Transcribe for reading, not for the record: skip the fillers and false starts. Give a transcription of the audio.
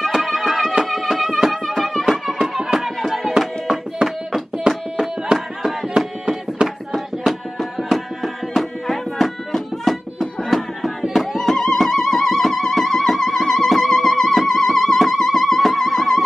(no speech)